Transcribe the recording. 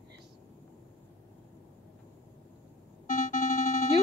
You